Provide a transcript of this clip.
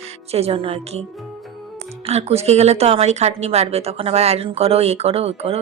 সেই জন্য আর কি। আর কুঁচকে গেলে তো আমারই খাটনি বাড়বে, তখন আবার আয়রন করো, এ করো, ওই করো।